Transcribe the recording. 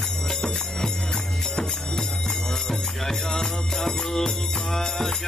Jaya Prabhupada.